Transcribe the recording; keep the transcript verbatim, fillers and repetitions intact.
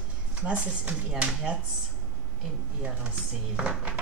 Was ist in Ihrem Herz, in Ihrer Seele?